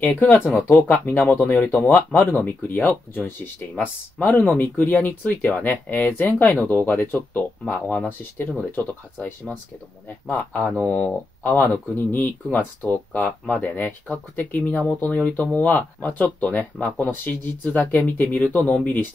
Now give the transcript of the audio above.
9月の10日、源頼朝は丸の御厨を巡視しています。丸の御厨についてはね、前回の動画でちょっと、お話ししてるのでちょっと割愛しますけどもね。阿波の国に9月10日までね、比較的源頼朝は、ちょっとね、この史実だけ見てみるとのんびりして